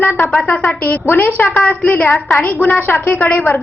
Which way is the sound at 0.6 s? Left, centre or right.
Left.